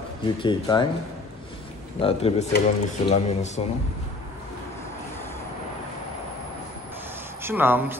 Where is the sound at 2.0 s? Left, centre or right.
Centre.